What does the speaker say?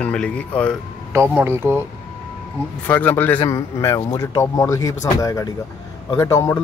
मिलेगी। और top model को फॉर एग्जांपल जैसे मैं हूँ, मुझे टॉप मॉडल ही पसंद आया गाड़ी का। अगर टॉप मॉडल।